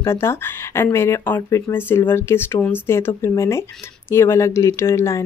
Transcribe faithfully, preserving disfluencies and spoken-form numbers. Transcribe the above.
का था एंड मेरे आउटफिट में सिल्वर के स्टोन्स थे, तो फिर मैंने ये वाला ग्लिटर लाइन।